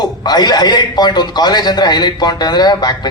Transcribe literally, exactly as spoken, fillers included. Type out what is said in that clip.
Highlight point, ಒಂದು college ಅಂದ್ರೆ highlight point ಅಂದ್ರೆ ಬ್ಯಾಕ್.